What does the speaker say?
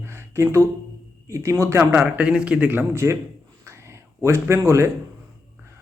কিন্তু ইতিমধ্যে আমরা আরেকটা জিনিস কি দেখলাম যে ওয়েস্ট বেঙ্গলে।